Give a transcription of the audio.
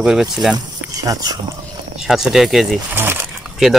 করে বেচছিলেন? 700। 700 টাকা কেজি। হ্যাঁ। প্রিয়।